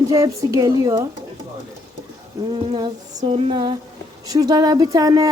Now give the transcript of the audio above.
Hepsi geliyor. Ondan sonra şurada da bir tane.